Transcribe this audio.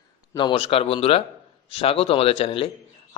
নমস্কার বন্ধুরা, স্বাগত আমাদের চ্যানেলে।